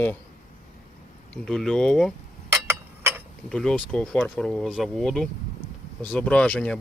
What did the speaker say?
Дульово, Дульовського фарфорового заводу. Зображення.